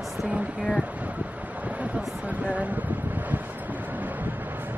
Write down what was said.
Stand here. It feels so good.